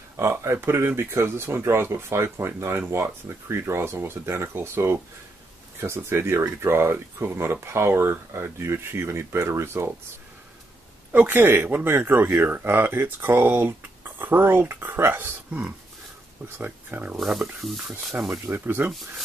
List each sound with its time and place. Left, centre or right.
0.2 s speech: right
3.9 s speech: right
5.9 s speech: right
6.1 s speech: right
11.1 s speech: right
15.0 s speech: right
17.2 s speech: centre
18.2 s speech: right
18.5 s speech: right
18.9 s speech: centre